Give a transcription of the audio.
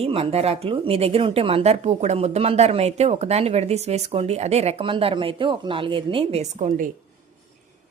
మందారాకులు మీ దగ్గర ఉంటే మందార పువ్వు కూడా ముద్ద మందారం అయితే ఒకదాన్ని విడదీసి వేసుకోండి. అదే రెక్క మందారం అయితే ఒక 4-5ని వేసుకోండి.